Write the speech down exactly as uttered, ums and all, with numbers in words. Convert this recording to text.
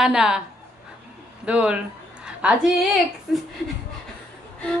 하나, 둘, 아직.